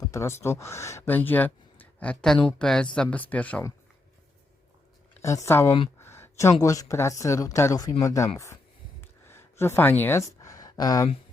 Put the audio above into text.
Po prostu będzie ten UPS zabezpieczał całą ciągłość pracy routerów i modemów. Że fajnie jest.